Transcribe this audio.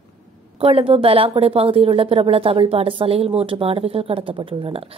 கொழும்பு பலாங்கொடை பகுதியில் உள்ள பிரபல தமிழ் பாடசாலையில் 3 மாணவிகள் கடத்தப்பட்டுள்ளனர்.